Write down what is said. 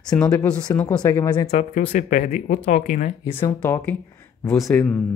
Senão depois você não consegue mais entrar porque você perde o token, né? Isso é um token, você